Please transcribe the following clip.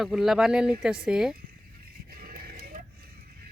রসগোল্লা বানিয়ে নিতেছে।